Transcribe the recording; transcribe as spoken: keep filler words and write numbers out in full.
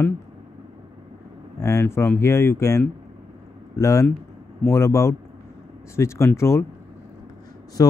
And from here you can learn more about switch control. So.